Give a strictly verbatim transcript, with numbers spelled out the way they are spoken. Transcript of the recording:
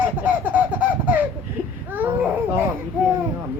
เขาหอมอีเปียนี่หอม.